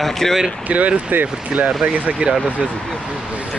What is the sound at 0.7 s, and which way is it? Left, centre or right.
Speech, right.